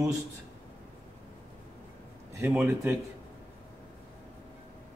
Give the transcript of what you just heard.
Hemolytic.